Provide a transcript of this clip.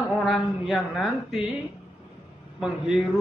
Orang yang nanti menghirup.